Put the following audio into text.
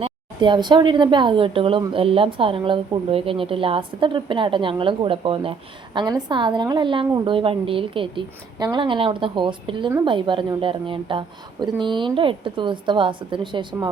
അത്യാവശ്യം അവിടെ ഇരുന്ന ബാഗ് കെട്ടുകളും എല്ലാം സാധനങ്ങളൊക്കെ കൊണ്ടുപോയി കഴിഞ്ഞിട്ട് ലാസ്റ്റത്തെ ട്രിപ്പിനാട്ടോ ഞങ്ങളും കൂടെ പോകുന്നത്. അങ്ങനെ സാധനങ്ങളെല്ലാം കൊണ്ടുപോയി വണ്ടിയിൽ കയറ്റി ഞങ്ങളങ്ങനെ അവിടുത്തെ ഹോസ്പിറ്റലിൽ നിന്ന് ബൈ പറഞ്ഞുകൊണ്ട് ഇറങ്ങി കേട്ടോ. ഒരു നീണ്ട 8 ദിവസത്തെ വാസത്തിന് ശേഷം.